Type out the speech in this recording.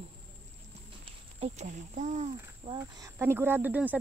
Ay, ganda. Wow. Panigurado dun sa